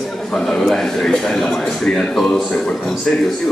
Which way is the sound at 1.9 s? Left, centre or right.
Centre.